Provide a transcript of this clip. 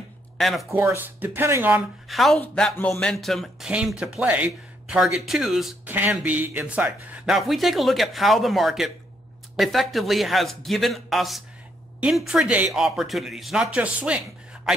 And of course, depending on how that momentum came to play, target twos can be in sight. Now, if we take a look at how the market effectively has given us intraday opportunities, not just swing. I